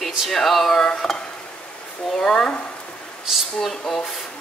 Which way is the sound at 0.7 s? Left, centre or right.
Centre.